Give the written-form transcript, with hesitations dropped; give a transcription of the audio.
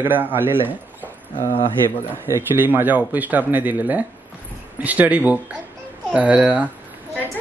आलेलं आहे. हे बघा, ॲक्च्युली माझ्या ऑफिस स्टाफने दिलेलं आहे स्टडी बुक. तर.